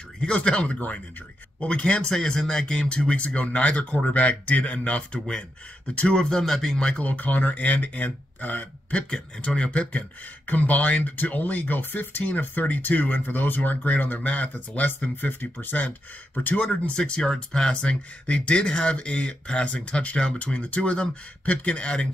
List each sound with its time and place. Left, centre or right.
0.2 s speech: centre
7.0 s speech: left
8.9 s speech: centre
16.9 s speech: centre